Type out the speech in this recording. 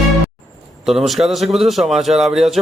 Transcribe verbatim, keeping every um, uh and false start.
તો નમસ્કાર દર્શક મિત્રો, સમાચાર આવી રહ્યા છે.